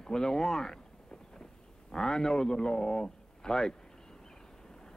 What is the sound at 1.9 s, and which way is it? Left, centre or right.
Speech, centre.